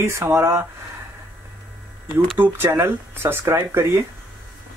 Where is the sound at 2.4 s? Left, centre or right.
Right.